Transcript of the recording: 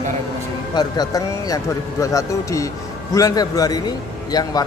Baru datang yang 2021 di bulan Februari ini yang warna.